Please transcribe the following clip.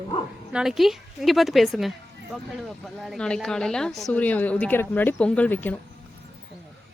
நாளைக்கு இங்கே பார்த்து பேசுங்க. நாளைக்கு காலையில் சூரியன் உதிக்கிறதுக்கு முன்னாடி பொங்கல் வைக்கணும்.